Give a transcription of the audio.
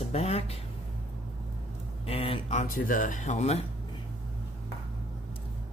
The back and onto the helmet.